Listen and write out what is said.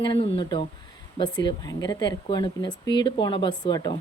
അങ്ങനെ നിന്നിട്ടോ ബസ്സിൽ ഭയങ്കര തിരക്കുമാണ്. പിന്നെ സ്പീഡ് പോണ ബസ്സും കേട്ടോ.